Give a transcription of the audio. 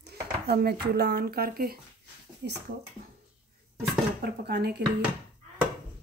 अब मैं चूल्हा ऑन करके इसको इसके ऊपर पकाने के लिए।